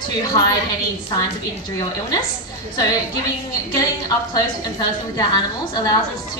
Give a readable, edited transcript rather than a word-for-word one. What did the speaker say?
To hide any signs of injury or illness. So getting up close and personal with our animals allows us to